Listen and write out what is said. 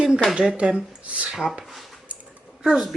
Tym gadżetem schab rozbieram.